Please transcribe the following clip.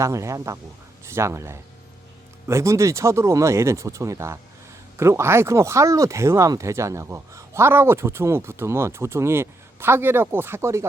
주장을 해야 한다고 주장을 해. 왜군들이 쳐들어오면 얘는 조총이다. 그럼 활로 대응하면 되지 않냐고. 활하고 조총을 붙으면 조총이 파괴력고 사거리가.